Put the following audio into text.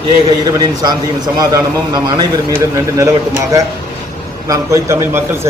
ஏக இறைவனின் சாந்தியும் சமாதானமும் நம் அனைவர் மீதும் நின்று நிலவட்டுமாக. நான் குவைத் தமிழ் மக்கள்.